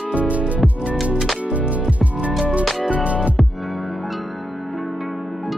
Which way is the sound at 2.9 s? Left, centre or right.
Right.